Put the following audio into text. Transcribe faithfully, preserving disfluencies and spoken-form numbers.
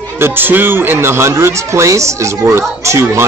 The two in the hundreds place is worth two hundred.